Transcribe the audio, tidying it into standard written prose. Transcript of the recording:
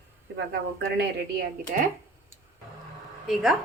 ಇವಾಗ ಒಗ್ಗರಣೆ ರೆಡಿಯಾಗಿದೆ. ಈಗ.